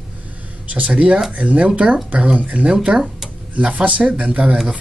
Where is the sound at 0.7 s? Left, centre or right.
Right.